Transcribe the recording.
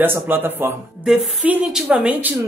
Dessa plataforma. Definitivamente.